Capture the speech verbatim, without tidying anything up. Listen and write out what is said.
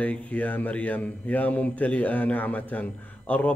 عليك يا مريم يا ممتلئة نعمة، الرب.